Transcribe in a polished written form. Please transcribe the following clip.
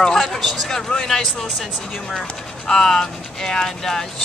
She's got a really nice little sense of humor, and